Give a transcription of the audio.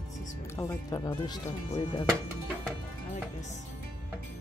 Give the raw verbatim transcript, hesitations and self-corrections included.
I like that other stuff way better. I like this.